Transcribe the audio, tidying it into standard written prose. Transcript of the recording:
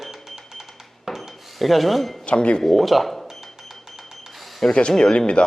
이렇게 하시면 잠기고, 자, 이렇게 하시면 열립니다.